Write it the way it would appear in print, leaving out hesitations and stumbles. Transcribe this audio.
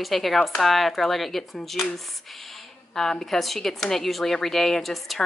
Take it outside after I let it get some juice, because she gets in it usually every day and just turns.